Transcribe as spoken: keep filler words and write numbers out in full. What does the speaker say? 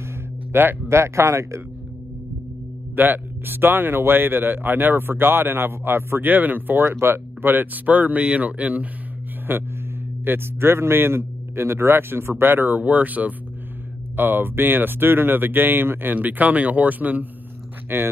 That, that kind of, that stung in a way that I, I never forgot, and I've, I've forgiven him for it, but, but it spurred me in, in it's driven me in, in the direction, for better or worse, of, of being a student of the game and becoming a horseman. And